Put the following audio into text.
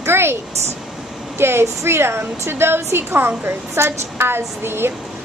Great gave freedom to those he conquered, such as the